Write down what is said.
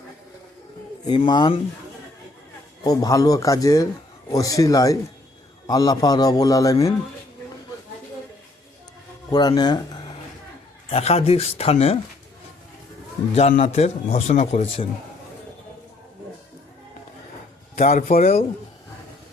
ঈমান ও ভালো কাজের ওসিলায় আল্লাহ পাক রব্বুল আলামিন কোরআনে একাধিক স্থানে জান্নাতের ঘোষণা করেছেন। তারপরেও।